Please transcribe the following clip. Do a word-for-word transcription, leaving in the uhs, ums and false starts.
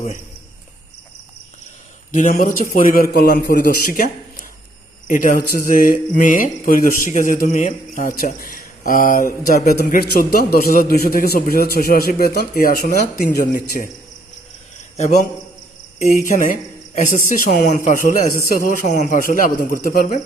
দুই নম্বর হচ্ছে পরিবার কল্যাণ পরিদর্শিকা। এটা হচ্ছে যে মেয়ে, পরিদর্শিকা যেহেতু মেয়ে। আচ্ছা, আর যার বেতন গ্রেড চোদ্দো, দশ হাজার দুইশো থেকে চব্বিশ হাজার ছয়শো আশি বেতন। এই আসনে তিনজন নিচ্ছে এবং এইখানে এসএসসি সমমান পাশ হলে, এসএসসি অথবা সমমান পাশ হলে আবেদন করতে পারবে।